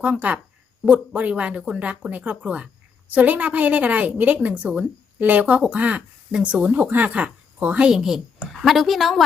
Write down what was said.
ข้องกับบุตรบริวารหรือคนรักคนในครอบครัว ส่วนเลขหน้าไพ่เลขอะไร มีเลข 10 แล้วก็65 1065 ค่ะ ขอให้เฮงๆมาดูพี่น้อง